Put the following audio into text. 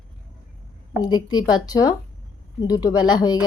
দেখতেই পাচ্ছ দুটো বেলা হয়ে গেল।